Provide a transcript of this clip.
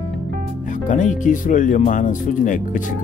약간의 기술을 연마하는 수준에 그칠.